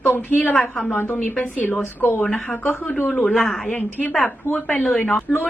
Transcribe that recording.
ตรงที่ระบายความร้อนตรงนี้เป็นสี rose gold นะคะ ก็คือดูหรูหราอย่างที่แบบพูดไปเลยเนาะรุ่น